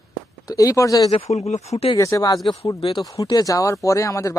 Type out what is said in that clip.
তো এই পর্যায়ে যে ফুলগুলো ফুটে গেছে বা আজকে ফুটবে, তো ফুটে যাওয়ার পরে আমাদের।